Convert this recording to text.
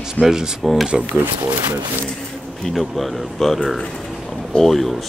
Measuring spoons are good for measuring peanut butter, butter, oils.